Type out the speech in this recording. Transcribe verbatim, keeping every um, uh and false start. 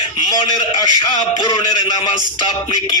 মনের আশা পূরণের নামাজটা আপনি কি?